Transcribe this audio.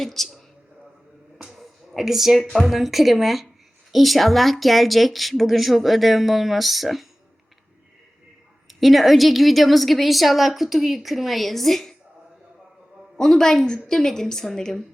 Arkadaşlar, onun kırımı inşallah gelecek. Bugün çok ödevim olması. Yine önceki videomuz gibi inşallah kutuyu kırmayız. Onu ben yüklemedim sanırım.